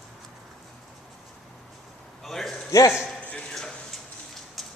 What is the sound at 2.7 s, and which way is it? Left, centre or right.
Speech, left.